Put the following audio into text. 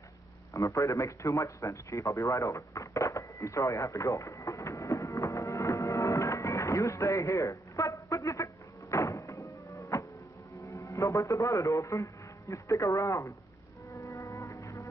I'm afraid it makes too much sense, Chief. I'll be right over. I'm sorry I have to go. You stay here. But Mr. No buts about it, Olson. You stick around.